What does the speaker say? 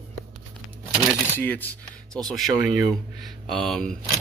And as you see, it's also showing you